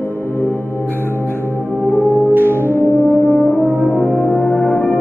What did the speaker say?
(no speech)